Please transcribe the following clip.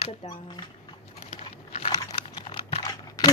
Ta-da.